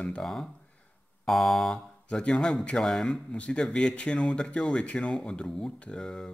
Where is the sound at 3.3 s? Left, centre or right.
Centre.